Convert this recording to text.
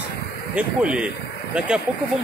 Recolher. Daqui a pouco eu vou